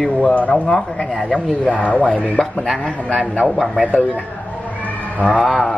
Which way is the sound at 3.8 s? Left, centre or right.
Left.